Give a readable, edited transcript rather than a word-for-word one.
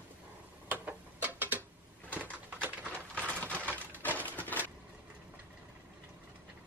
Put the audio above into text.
(no speech)